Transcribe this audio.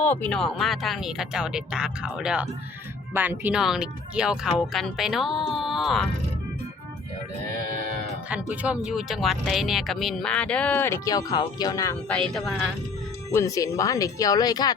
พี่น้องมาทางนี้เขาเจ้าได้ตากข้าวแล้ว บ้านพี่น้องได้เกี่ยวข้าวกันไปน้อ เกี่ยวแล้ว ท่านผู้ชมอยู่จังหวัดใดแน่ก็เม้นมาเด้อ ได้เกี่ยวข้าวเกี่ยวน้ำไป แต่ว่าวุ้นเส้นบ่ทันได้เกี่ยวเลยค่ะ